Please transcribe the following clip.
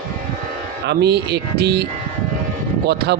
আমি একটি কথা।